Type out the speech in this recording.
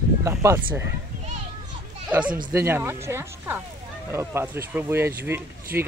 Na pace. Razem z dyniami. No, ciężka. O, Patryś próbuje dźwigać.